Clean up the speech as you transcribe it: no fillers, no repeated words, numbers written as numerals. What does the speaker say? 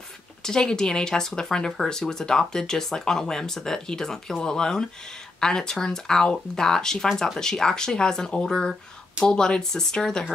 To take a DNA test with a friend of hers who was adopted just like on a whim so that he doesn't feel alone. And it turns out that she finds out that she actually has an older full-blooded sister that her